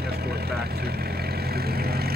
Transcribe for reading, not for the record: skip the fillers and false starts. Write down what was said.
Escort back to the.